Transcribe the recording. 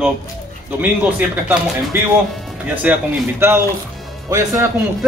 Los domingos siempre estamos en vivo, ya sea con invitados o ya sea con ustedes.